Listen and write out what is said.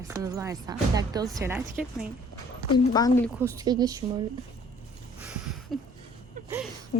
Varsa laktoz şeyler tüketmeyin. Ben glikoz tüketince şımarıyorum.